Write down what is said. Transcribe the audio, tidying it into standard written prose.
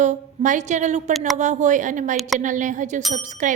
મારી ચેનલ ઉપર નવા હોય અને મારી ચેનલને હજુ સબસ્ક્રાઈબ